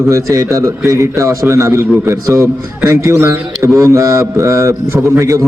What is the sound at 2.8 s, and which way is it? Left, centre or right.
A man's voice, right.